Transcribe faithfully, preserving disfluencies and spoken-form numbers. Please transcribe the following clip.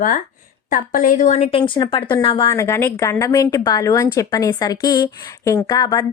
తప్పలేదు అని టెన్షన్ పడుతున్నావా అనగానే గండమేంటి బాలు అని చెప్పనేసరికి ఇంకా అబద్ధం.